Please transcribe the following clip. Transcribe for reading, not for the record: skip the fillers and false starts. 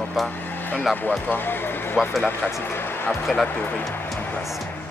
Pas un laboratoire pour pouvoir faire la pratique après la théorie en classe.